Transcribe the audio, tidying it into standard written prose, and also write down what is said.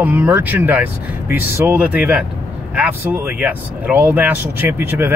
Merchandise be sold at the event? Absolutely, yes. At all national championship events.